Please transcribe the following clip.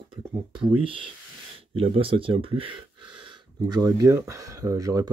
Complètement pourri. Et là-bas, ça tient plus. Donc j'aurais pas.